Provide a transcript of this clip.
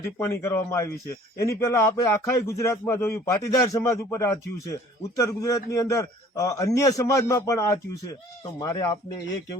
ટિપ્પણી કરવામાં આવી છે. એની પહેલા આપણે આખા ગુજરાતમાં જોયું, પાટીદાર સમાજ ઉપર આ થયું છે, ઉત્તર ગુજરાતની અંદર અન્ય સમાજમાં પણ આ થયું છે. તો મારે આપને એ કહેવું.